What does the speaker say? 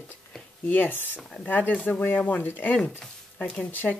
Yes, that is the way I want it. And I can check.